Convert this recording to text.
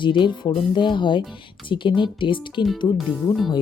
জিরের ফোড়ন দেওয়া হয়, চিকেনের টেস্ট কিন্তু দ্বিগুণ হয়ে।